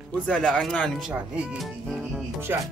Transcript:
Uzala kancane mshana. Hey hey hey mshana.